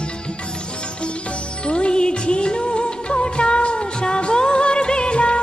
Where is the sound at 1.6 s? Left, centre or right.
Left.